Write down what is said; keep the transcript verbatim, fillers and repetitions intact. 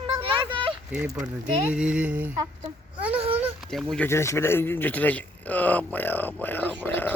Nerede? De burada, de de de de. Tapdım. Hani hani. De bu götürək belə götürək. Hoppa hoppa hoppa.